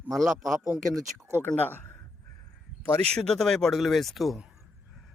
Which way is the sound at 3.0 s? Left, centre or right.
Centre.